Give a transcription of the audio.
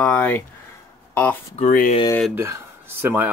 Off-grid, semi.